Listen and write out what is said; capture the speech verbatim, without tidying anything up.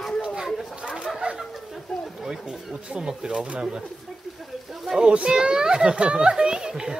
あ、一個落ちそうになってる。危ない危ない。あ、落ちた。